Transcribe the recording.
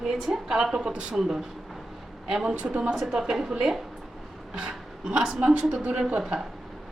হয়েছে, কালারটা কত সুন্দর। এমন ছোটো মাছের তরকারি হলে মাছ মাংস তো দূরের কথা।